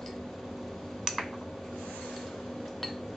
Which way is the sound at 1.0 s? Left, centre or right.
Centre.